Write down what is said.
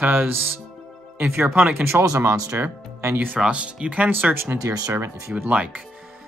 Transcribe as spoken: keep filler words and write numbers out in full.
Because if your opponent controls a monster and you thrust, you can search Nadir Servant if you would like.